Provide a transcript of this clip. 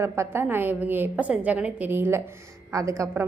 பார்த்தா நான் இவங்க எப்போ செஞ்சாங்கன்னே தெரியல. அதுக்கப்புறம்.